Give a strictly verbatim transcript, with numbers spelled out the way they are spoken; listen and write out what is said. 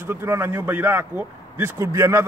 Tũtirona nyũmba irakwo. This could be another.